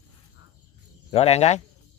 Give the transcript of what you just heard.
Gọi đèn cái.